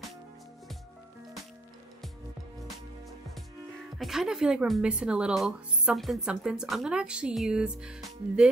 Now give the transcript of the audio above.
I kind of feel like we're missing a little something something, so I'm gonna actually use this.